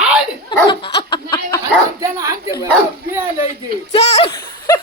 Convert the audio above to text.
त्याला आणते बियायला इथे. चल.